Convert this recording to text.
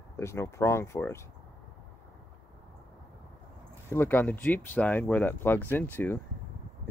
There's no prong for it. If you look on the Jeep side where that plugs into,